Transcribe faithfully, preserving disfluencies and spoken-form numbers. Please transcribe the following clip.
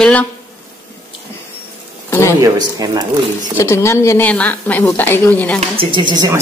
No. Oh ya wis enak kuwi. Sedengan jene enak, mek buka iku nyenengan. Cik cik cik.